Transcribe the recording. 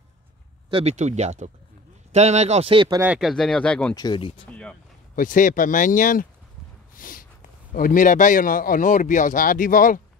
Többit tudjátok. Te meg a szépen elkezdeni az Egon csődit. Ja. Hogy szépen menjen, hogy mire bejön a Norbi az Ádival.